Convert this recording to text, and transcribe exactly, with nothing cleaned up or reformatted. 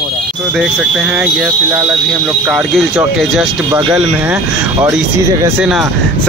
तो देख सकते हैं यह फिलहाल अभी हम लोग कारगिल चौक के जस्ट बगल में हैं और इसी जगह से ना।